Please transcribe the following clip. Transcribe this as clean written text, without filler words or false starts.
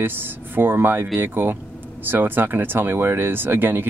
This for my vehicle, so it's not going to tell me what it is. Again, you could